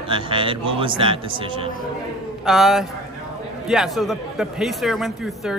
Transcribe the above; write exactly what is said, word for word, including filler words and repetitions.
Ahead. What was that decision? Uh, yeah, so the, the pacer went through thirty.